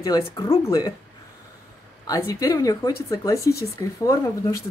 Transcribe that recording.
Хотелось круглые, а теперь мне хочется классической формы, потому что